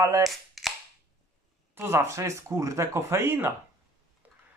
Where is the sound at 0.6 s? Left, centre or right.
Centre.